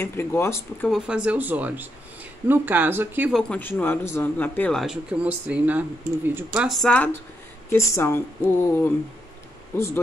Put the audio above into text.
Sempre gosto, porque eu vou fazer os olhos. No caso aqui, vou continuar usando na pelagem o que eu mostrei no vídeo passado, que são os dois.